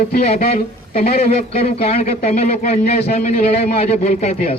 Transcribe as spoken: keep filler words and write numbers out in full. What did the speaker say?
સૌથી આભાર તમારો વ્યક્ત કરું, કારણ કે તમે લોકો અન્યાય સામેની લડાઈમાં આજે બોલતા થયા.